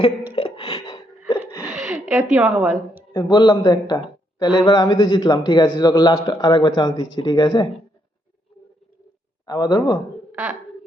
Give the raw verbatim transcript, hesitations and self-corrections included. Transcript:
এবার তুই আমাকে বল। বললাম তো একটা। তাহলে এবার আমি তো জিতলাম, ঠিক আছে। লাস্ট আর একবার চান্স দিচ্ছি, ঠিক আছে? আবার ধরবো। আ-